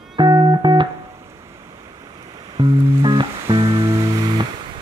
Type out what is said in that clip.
(no speech)